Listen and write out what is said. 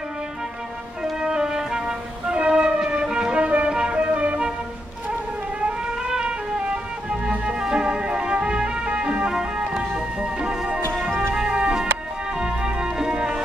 (no speech)